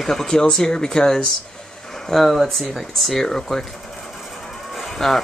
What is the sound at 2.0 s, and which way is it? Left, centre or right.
Speech, centre.